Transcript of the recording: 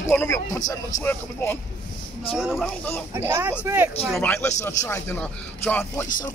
Go on, hurry up, pretend I'm twerking, go on. No. Turn around and I can't twerk, You're right, listen, I tried, didn't I? Tried, what you said?